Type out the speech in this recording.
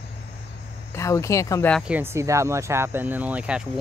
God, we can't come back here and see that much happen and then only catch